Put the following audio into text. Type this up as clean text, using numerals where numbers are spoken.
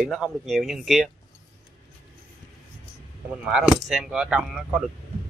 Nó không được nhiều như kia. Mình mở ra mình xem coi ở trong nó có được.